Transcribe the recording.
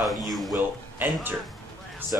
You will enter. So.